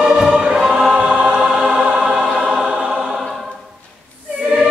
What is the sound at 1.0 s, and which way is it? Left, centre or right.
Choir, centre.